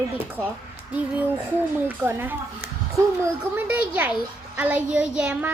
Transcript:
บิกขอรีวิวคู่มือก่อนนะ คู่มือก็ไม่ได้ใหญ่อะไรเยอะแยะมาก